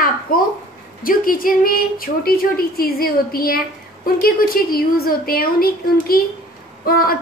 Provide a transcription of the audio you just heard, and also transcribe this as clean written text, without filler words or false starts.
आपको जो किचन में छोटी छोटी चीज़ें होती हैं उनके कुछ एक यूज़ होते हैं, उनकी।